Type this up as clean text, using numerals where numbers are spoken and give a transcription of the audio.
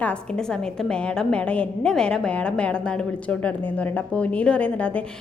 ടാസ്കിന്റെ സമയത്ത് madam madam എന്നെ വേറെ മേഡം മേഡം എന്നാണ് വിളിച്ചുകൊണ്ട് നടന്നതെന്ന് പറയുന്നുണ്ട്. അപ്പോൾ ഒനീൽ പറയുന്നുണ്ട് അതെ.